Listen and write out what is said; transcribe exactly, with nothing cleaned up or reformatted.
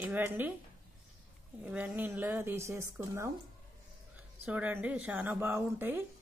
ఇవన్నీ ఇవన్నీ ఇందులో తీసేసుకుందాం. చూడండి, చాలా బాగుంటాయి.